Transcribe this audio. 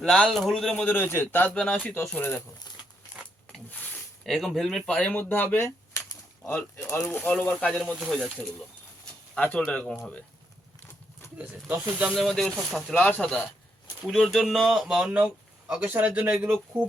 লাল হলুদের মধ্যে রয়েছে তাঁত বেনারসি তসরে। দেখো, এরকম ভেলভেট পাড়ের মধ্যে হবে, অল ওভার কাজের মধ্যে হয়ে যাচ্ছে এগুলো। আঁচলটা এরকম হবে, ঠিক আছে? তসর জামদানির মধ্যে এগুলো সব থাকছে, লাল সাদা। পুজোর জন্য বা অন্য অকেশনের জন্য এগুলো খুব।